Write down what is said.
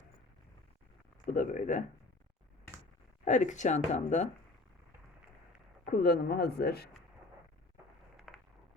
Bu da böyle. Her iki çantamda kullanıma hazır.